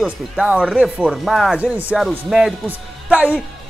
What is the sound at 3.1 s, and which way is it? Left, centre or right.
Speech, right.